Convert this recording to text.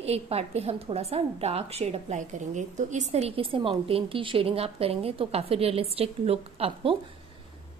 एक पार्ट पे हम थोड़ा सा dark shade apply करेंगे। तो इस तरीके से माउंटेन की शेडिंग आप करेंगे तो काफ़ी रियलिस्टिक लुक आपको।